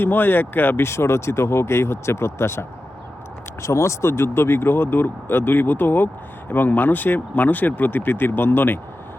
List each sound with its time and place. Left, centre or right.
0.0 s speech: left